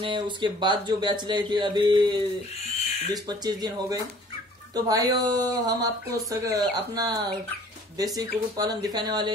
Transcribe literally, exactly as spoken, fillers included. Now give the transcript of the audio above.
उसके बाद जो बैच लाई थी, अभी बीस पच्चीस दिन हो गए। तो भाइयों, हम आपको सग, अपना देसी कुक्कुट पालन दिखाने वाले।